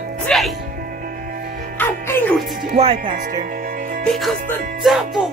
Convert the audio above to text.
Today, I'm angry today. Why, Pastor? Because the devil